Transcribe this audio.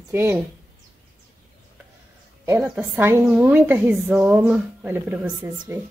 Pequena. Ela tá saindo muita rizoma, olha pra vocês verem.